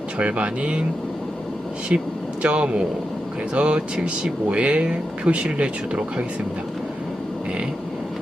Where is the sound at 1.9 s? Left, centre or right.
Right.